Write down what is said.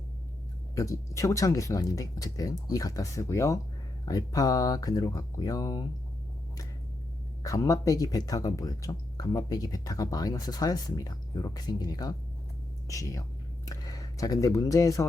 여기 최고차항 계수는 아닌데 어쨌든 2 갖다 쓰고요. 알파 근으로 갖고요. 감마 빼기 베타가 뭐였죠? 감마 빼기 베타가 마이너스 4였습니다. 요렇게 생긴 애가 G예요. 자, 근데 문제에서